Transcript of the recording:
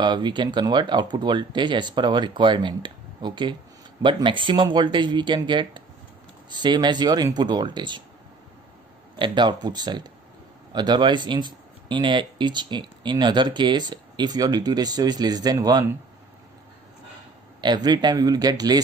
We can convert output voltage as per our requirement. Okay, but maximum voltage we can get same as your input voltage at the output side. Otherwise, in other case, if your duty ratio is less than 1, every time you will get less.